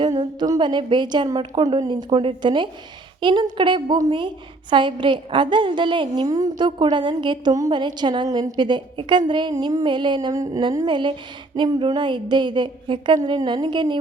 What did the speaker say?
ತುಂಬಾ ಬೇಜಾರು ಮಾಡಿಕೊಂಡು ನಿಂತ್ಕೊಂಡಿರ್ತಾನೆ. ಇನ್ನೊಂದು ಕಡೆ ಭೂಮಿ, ಸಾಹೇಬ್ರೆ, ಅದಲ್ದಲೆ ನಿಮ್ಮದು ಕೂಡ ನನಗೆ ತುಂಬಾ ಚೆನ್ನಾಗಿ ನೆನಪಿದೆ. ಯಾಕಂದರೆ ನಿಮ್ಮ ಮೇಲೆ ನನ್ನ ಮೇಲೆ ನಿಮ್ಮ ಋಣ ಇದ್ದೇ ಇದೆ. ಯಾಕಂದರೆ ನನಗೆ ನೀವು.